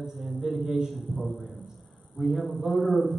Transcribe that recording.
And mitigation programs. We have a voter